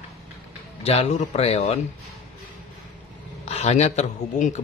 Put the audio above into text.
Jalur freon hanya terhubung ke